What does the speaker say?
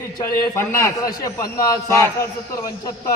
40. 50. 1150. 60. 60, 70, 75.